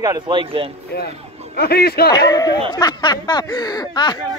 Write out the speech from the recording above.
Got his legs in. Yeah. He's like, I'm gonna do it too.